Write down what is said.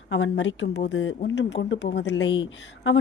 அவன் மரிக்கும்போது ஒன்றும் கொண்டு போவதில்லை. அவன்.